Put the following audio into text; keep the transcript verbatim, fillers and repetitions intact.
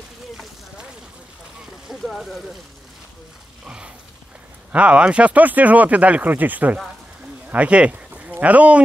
А, вам сейчас тоже тяжело педаль крутить, что ли? Окей. Я думал,